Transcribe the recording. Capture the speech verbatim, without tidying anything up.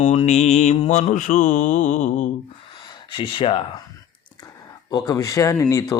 నీ మనసు. శిష్య, ఒక విషయాన్ని నీతో.